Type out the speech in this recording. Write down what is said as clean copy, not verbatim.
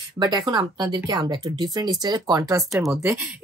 But এখন আপনাদেরকে আমরা একটু ডিফারেন্ট স্টাইলের কন্ট্রাস্টের মধ্যে।